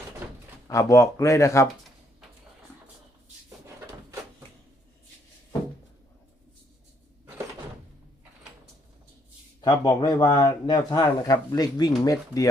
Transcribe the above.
บอกเลยนะครับ ครับบอกเลยว่าแนวทางนะครับเลขวิ่งเม็ดเดียว